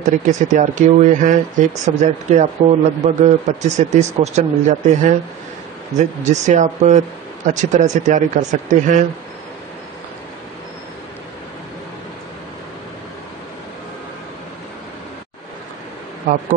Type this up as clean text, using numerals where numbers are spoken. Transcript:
तरीके से तैयार किए हुए हैं। एक सब्जेक्ट के आपको लगभग 25 से 30 क्वेश्चन मिल जाते हैं, जिससे आप अच्छी तरह से तैयारी कर सकते हैं। आपको।